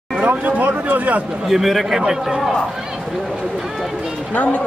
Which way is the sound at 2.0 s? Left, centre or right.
Centre.